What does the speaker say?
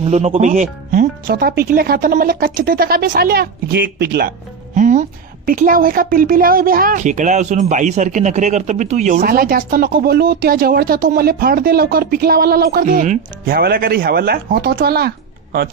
बोलू नको बे, घे. हं? स्वतः पिकले खाताना मला कच्चे देता का बे साल्या? घे एक पिकला. हं? पिकल्या होय का पिलपिल्या होय बे हा? खेकडा असून बाईसारखे नखरे करतो बे तू एवढं. साला, जास्त नको बोलू. त्या जवळच्या तो मला फळ दे लवकर, पिकलावाला लवकर दे. ह्यावाला का रे, ह्यावाला? हो, तोच वाला.